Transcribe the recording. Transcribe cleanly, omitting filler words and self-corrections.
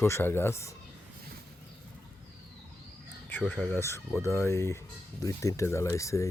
শসা গাছ, শসা গাছ বোধহয় 2-3টে জ্বালাইছে।